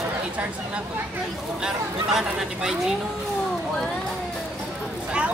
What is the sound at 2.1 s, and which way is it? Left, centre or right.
Speech, centre.